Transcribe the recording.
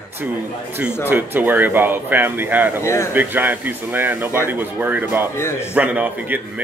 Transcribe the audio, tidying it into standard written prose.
To worry about. Family had a whole big giant piece of land. Nobody was worried about running off and getting married.